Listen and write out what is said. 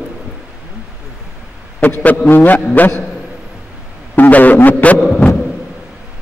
Ekspor minyak, gas, tinggal nyedot.